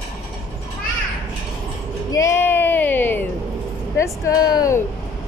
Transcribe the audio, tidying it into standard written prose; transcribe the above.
Yeah! Let's go.